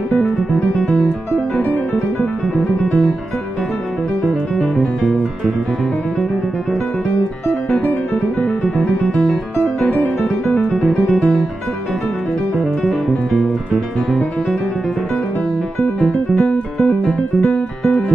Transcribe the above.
(no speech)